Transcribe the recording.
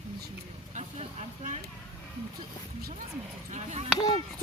Arslan. Konuşamaz mı?